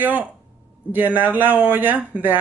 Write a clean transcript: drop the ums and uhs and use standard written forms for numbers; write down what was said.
Llenar la olla de